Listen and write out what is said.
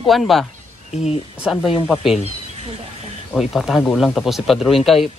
Kuan ba? Saan ba yung papel? O ipatago lang tapos ipadrawing kay.